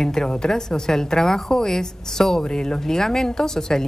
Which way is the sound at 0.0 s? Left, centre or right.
Left.